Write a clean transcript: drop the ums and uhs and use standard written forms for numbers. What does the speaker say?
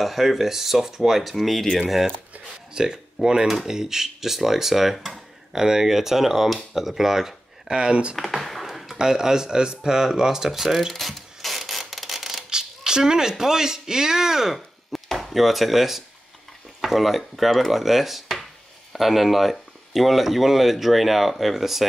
Hovis soft white medium here. Stick one in each, just like so. And then you're gonna turn it on at the plug. And as per last episode, 2 minutes, boys, yeah! You wanna take this, or like grab it like this, and then like you wanna let it drain out over the sink.